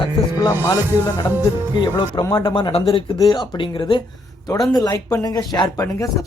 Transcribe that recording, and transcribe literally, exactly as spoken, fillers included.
சக்ஸஸ்ஃபுல்லாக மாலத்தீவில் நடந்திருக்கு, எவ்வளோ பிரம்மாண்டமாக நடந்திருக்குது அப்படிங்கிறது. தொடர்ந்து லைக் பண்ணுங்கள், ஷேர் பண்ணுங்கள்.